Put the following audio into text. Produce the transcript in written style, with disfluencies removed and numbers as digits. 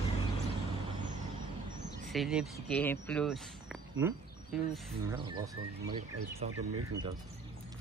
Sie liebt gehen Fluss. Hm? Fluss. Ja, Wasser, Eiszeiten mögen das.